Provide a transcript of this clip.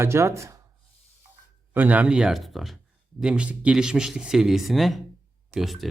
Önemli yer tutar. Demiştik, gelişmişlik seviyesini gösterir.